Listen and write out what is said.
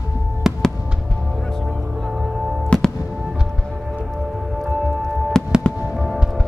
(no speech)